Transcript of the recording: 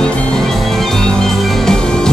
(no speech)